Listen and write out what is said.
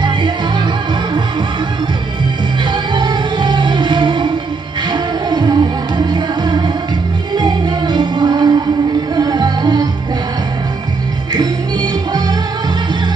내가 왔다. 금이.